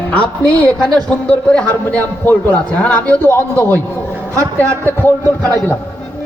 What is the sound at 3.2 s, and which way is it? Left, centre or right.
Speech, left.